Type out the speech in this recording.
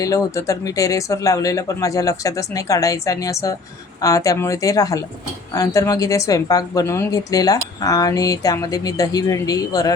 होतं, तर मी टेरेसवर लावलेलं, पण माझ्या लक्षातच नाही काढायचं आणि असं त्यामुळे ते राहिलं. नंतर मग इथे स्वयंपाक बनवून घेतलेला आणि त्यामध्ये मी दही भेंडी, वरण.